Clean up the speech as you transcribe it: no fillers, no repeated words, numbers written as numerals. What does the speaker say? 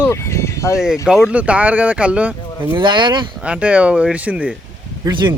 అది గౌడ్లు తాగరు కదా కళ్ళు. ఎందుకు తాగారు? అంటే ఇడిచింది. ఇడిచింది.